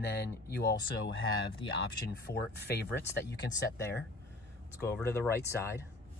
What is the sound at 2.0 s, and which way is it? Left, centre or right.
Speech, left.